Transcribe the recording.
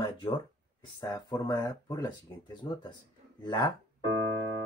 Mayor está formada por las siguientes notas: La,